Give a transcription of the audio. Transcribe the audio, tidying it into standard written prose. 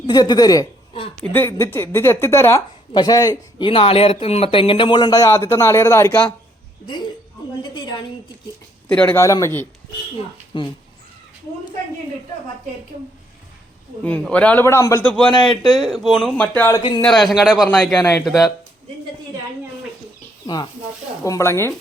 ഇത് ചെത്തിത്തരേ? ഇത് ഇത് ചെത്തിത്തരാ. പക്ഷേ ഈ നാളികേരത്ത് തെങ്ങിന്റെ മുകളിലുണ്ടായ ആദ്യത്തെ നാളികേരം ആർക്കാ? ഇത് എന്റെ തിരുവാണിമുത്തിക്ക്. തിരുവടിക്കാവിലമ്മയ്ക്ക്. ഒരാളിവിടെ അമ്പലത്തിൽ പോകാനായിട്ട് പോണു, മറ്റേ ആൾക്ക് ഇന്ന റേഷൻ കടയിൽ പറഞ്ഞയക്കാനായിട്ട്. ഇതാ. ഇതിന്റെ തിരുവാണി അമ്മയ്ക്ക്. ആ, കുമ്പളങ്ങി.